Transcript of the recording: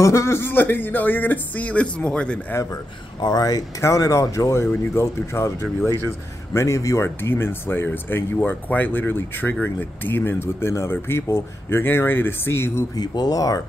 Just letting you know, you're going to see this more than ever. All right? Count it all joy when you go through trials and tribulations. Many of you are demon slayers, and you are quite literally triggering the demons within other people. You're getting ready to see who people are.